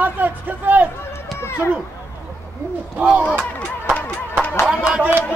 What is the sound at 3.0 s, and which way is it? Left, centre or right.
Speech, centre.